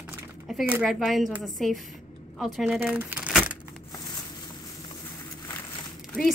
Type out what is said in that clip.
I figured Red Vines was a safe alternative.